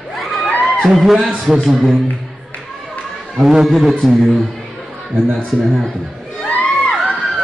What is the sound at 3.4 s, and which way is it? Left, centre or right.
Speech, centre.